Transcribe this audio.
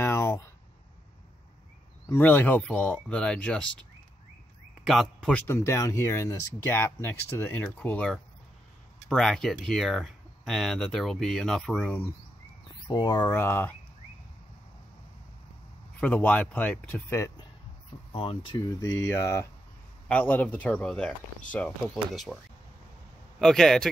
Now, I'm really hopeful that I just pushed them down here in this gap next to the intercooler bracket here, and that there will be enough room for the Y pipe to fit onto the outlet of the turbo there. So hopefully this works. Okay, I took